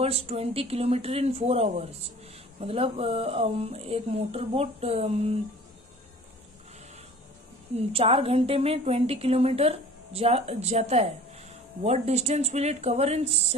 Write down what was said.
Covers 20 kilometre in 4 hours. मतलब एक motor boat 4 घंटे में 20 किलोमीटर जाता है। What distance will it cover in